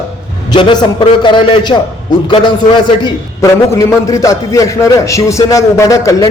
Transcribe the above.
जनसंपर्क कार्यालयाच्या उद्घाटन सोहळ्यासाठी प्रमुख निमंत्रित अतिथी असणाऱ्या शिवसेना उबाठा कल्याण.